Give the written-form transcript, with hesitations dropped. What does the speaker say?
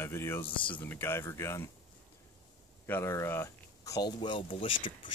My videos, this is the MacGyver gun. Got our Caldwell Ballistic.